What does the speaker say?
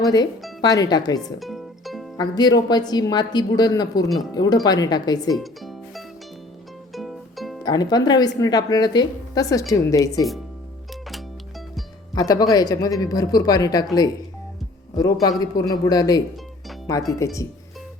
मध्ये पाणी टाकायचं. अगदी रोपाची माती बुडल ना पूर्ण एवढं पाणी टाकायचं आहे आणि 15-20 मिनिट आपल्याला ते तसंच ठेवून द्यायचं आहे. आता बघा, याच्यामध्ये मी भरपूर पाणी टाकलं आहे. रोप अगदी पूर्ण बुडाले माती त्याची.